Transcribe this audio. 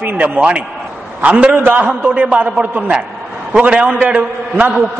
In the morning. అందరూ దాహంతో బాధపడుతున్నారు. ఒకడేమంటాడు, నాకు